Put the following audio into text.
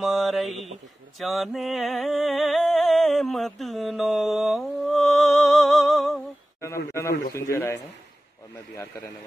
मारई जाने मदनो। मेरा नाम मृत्युंजय राय है और मैं बिहार का रहने।